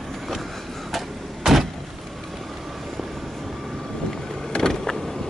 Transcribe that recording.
(no speech)